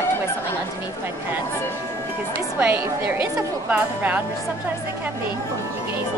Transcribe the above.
To wear something underneath my pants, because this way, if there is a footbath around, which sometimes there can be, you can easily